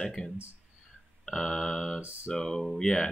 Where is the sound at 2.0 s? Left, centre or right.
Right.